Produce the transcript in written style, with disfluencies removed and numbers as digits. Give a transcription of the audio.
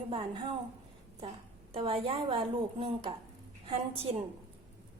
อยู่บ้านเฮาจ้ะแต่ว่ายายว่าลูกหนึ่งกะหั่นชิ้น